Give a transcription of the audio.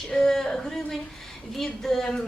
Гривень від.